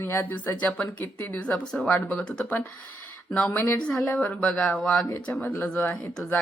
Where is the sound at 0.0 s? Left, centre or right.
Left.